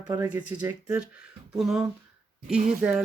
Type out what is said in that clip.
Para geçecektir. Bunun iyi değerli.